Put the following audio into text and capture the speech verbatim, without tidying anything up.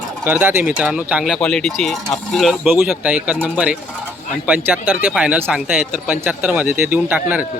करदाते मित्रांनो, चांगल्या क्वालिटीची आपलं बघू शकता, एकच नंबर आहे. आणि पंच्याहत्तर ते फायनल सांगतायत, तर पंच्याहत्तरमध्ये ते देऊन टाकणार आहेत.